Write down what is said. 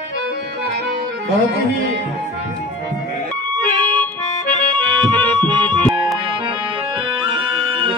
बहुत ही।